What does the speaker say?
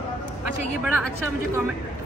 अच्छा, ये बड़ा अच्छा मुझे कमेंट।